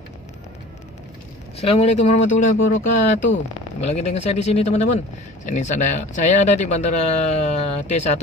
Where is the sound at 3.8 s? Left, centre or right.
Left.